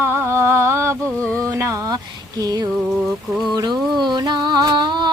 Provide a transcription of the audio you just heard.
ভাবনা কেউ করো না।